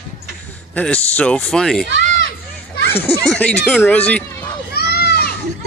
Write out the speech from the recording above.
That is so funny. How you doing, Rosie?